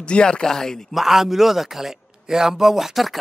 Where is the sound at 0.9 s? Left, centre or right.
Centre.